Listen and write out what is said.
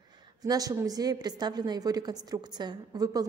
В нашем музее представлена его реконструкция, выполненная.